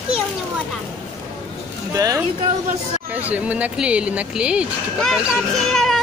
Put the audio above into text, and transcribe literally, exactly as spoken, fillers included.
У него там. Да? И колбаса. Покажи, мы наклеили наклеечки, покажи.